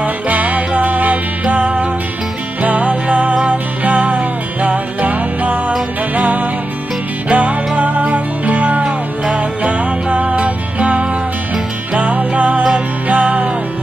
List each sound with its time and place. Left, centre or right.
0.0 s music: right
8.8 s music: right